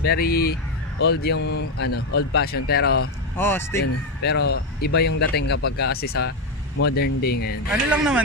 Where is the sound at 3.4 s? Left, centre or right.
Centre.